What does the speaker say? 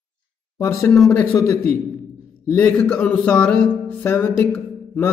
پرشن نمبر 133، لیکھک انوسار ساہتک۔